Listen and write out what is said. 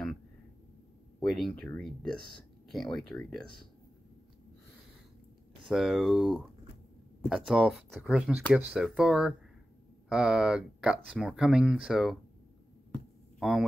Am waiting to read this. Can't wait to read this. So that's all for the Christmas gifts so far. Got some more coming, so on.